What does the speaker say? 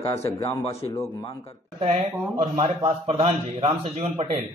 सरकार से ग्रामवासी लोग मांग करते हैं। और हमारे पास प्रधान जी राम सजीवन पटेल।